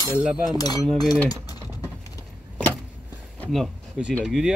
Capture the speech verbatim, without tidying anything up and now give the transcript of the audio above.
Bella Panda per non avere... No, così la chiudiamo.